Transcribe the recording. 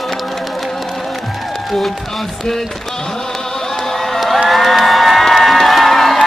Und rastet aus.